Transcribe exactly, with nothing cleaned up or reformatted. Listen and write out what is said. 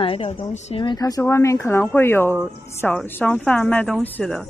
买一点东西，因为他说外面可能会有小商贩卖东西的。